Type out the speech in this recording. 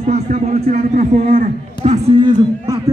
Quase que a bola tirada para fora. Tarcísio bateu.